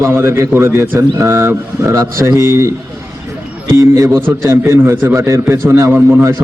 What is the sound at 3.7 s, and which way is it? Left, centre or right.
A man's voice, right.